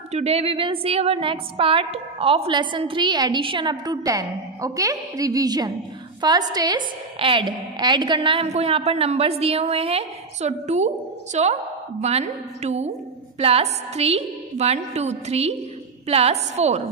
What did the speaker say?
Today we will see our next part of lesson 3, addition up to 10. Okay, revision. First is add. Add करना है हमको, यहाँ पर numbers दिए हुए हैं। So 2, so 1 2 plus 3 1 2 3 plus 4.